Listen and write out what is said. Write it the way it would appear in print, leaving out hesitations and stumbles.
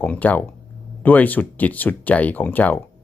ของเจ้า ด้วยสุดจิตสุดใจของเจ้า